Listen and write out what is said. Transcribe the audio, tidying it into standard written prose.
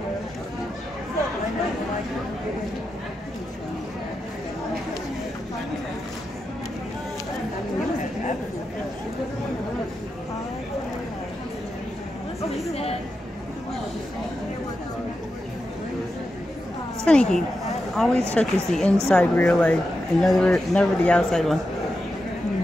It's funny, he always touches the inside rear leg and never, never the outside one.